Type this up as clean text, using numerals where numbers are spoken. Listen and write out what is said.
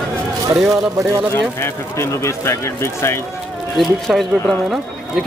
और ये वाला बड़े वाला भी है 15 rupees packet, big size. ये बिग साइज भी ड्रम है ना। ये।